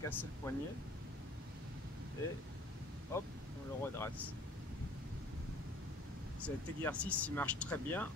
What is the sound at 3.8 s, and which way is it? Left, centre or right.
Speech, centre.